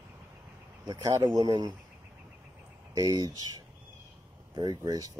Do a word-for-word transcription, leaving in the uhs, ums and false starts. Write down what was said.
Lakota women age very gracefully.